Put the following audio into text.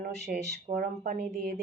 শেষ। গরম পানি দিয়ে।